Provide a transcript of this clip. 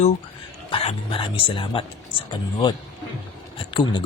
Maraming maraming salamat sa panonood. At kung